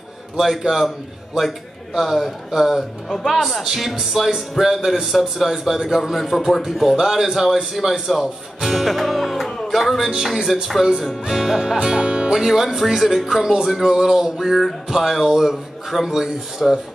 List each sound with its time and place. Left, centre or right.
0.4 s a man's voice: centre
8.6 s music: centre
9.7 s a man's voice: centre
11.8 s music: right
12.4 s a man's voice: centre